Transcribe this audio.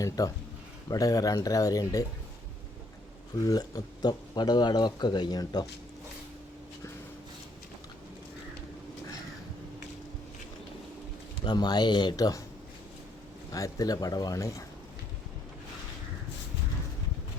കേട്ടോ. ഇവിടെ 2.5 വരെ ഉണ്ട്. ഫുള്ള് മൊത്തം പടവ് അടവൊക്കെ കഴിഞ്ഞു കേട്ടോ. ഇവിടെ മായ കേട്ടോ, ആയത്തിലെ പടവാണ്.